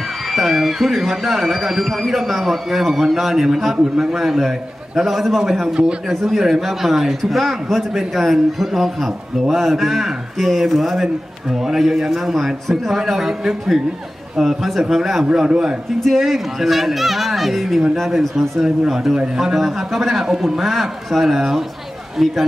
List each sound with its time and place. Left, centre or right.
0.3 s a man's voice: centre
16.0 s a man's voice: centre